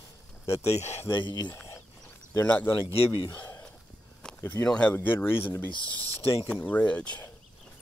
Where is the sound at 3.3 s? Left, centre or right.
Left.